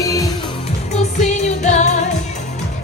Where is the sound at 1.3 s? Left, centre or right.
Left.